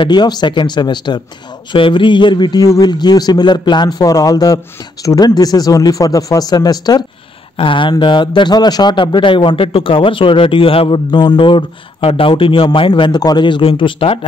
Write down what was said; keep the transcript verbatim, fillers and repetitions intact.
Of second semester. So every year V T U will give similar plan for all the students. This is only for the first semester. And uh, that's all a short update I wanted to cover, so that you have no, no uh, doubt in your mind when the college is going to start.